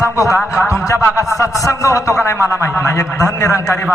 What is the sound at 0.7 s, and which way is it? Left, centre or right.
A man's voice, left.